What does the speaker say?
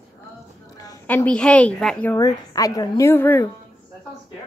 And behave at your new room.